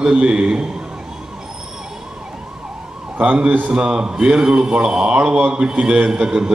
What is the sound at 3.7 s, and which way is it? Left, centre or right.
A man's voice, right.